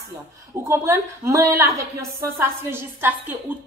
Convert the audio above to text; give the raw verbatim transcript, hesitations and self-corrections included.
Ou konprann? Manyen l avèk yon sansasyon jiskaske ou.